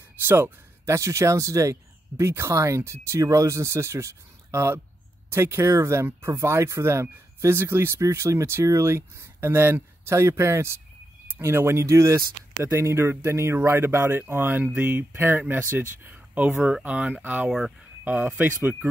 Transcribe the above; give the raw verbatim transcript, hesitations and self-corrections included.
So that's your challenge today. Be kind to your brothers and sisters. Uh, take care of them. Provide for them physically, spiritually, materially. And then tell your parents, you know, when you do this, that they need to they need to write about it on the parent message over on our, uh, Facebook group.